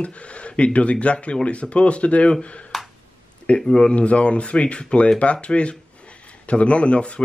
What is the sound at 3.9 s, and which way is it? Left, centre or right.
Speech, left.